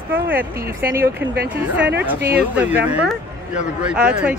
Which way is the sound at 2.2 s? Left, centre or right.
Right.